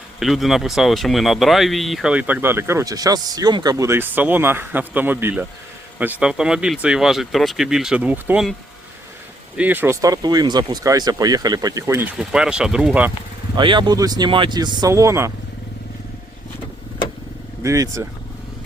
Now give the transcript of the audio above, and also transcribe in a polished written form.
Люди написали, що ми на драйві їхали і так далі. Короче, зараз зйомка буде із салона автомобіля. Значить, автомобіль цей важить трошки більше 2 тонн. І що, стартуємо, запускайся, поїхали потихонечку. Перша, друга. А я буду знімати із салона. Дивіться.